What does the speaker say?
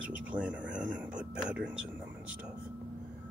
Was playing around and put patterns in them and stuff.